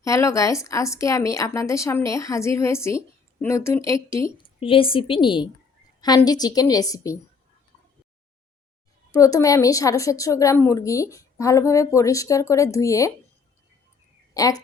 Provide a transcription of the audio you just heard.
Hello guys, আজকে আমি আপনাদের সামনে হাজির হয়েছি নতুন একটি রেসিপি নিয়ে, হান্ডি চিকেন রেসিপি। প্রথমে আমি 750 গ্রাম মুরগি ভালোভাবে পরিষ্কার করে ধুয়ে এক